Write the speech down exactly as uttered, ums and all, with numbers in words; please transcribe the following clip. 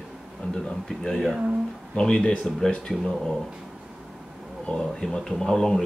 Under the armpit, yeah, yeah. Yeah. Normally there's a breast tumor or or hematoma. How long?